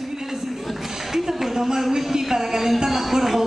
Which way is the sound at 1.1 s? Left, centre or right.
Centre.